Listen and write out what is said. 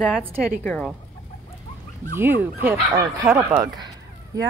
That's Teddy Girl. You, Pip, are a cuddlebug. Yeah.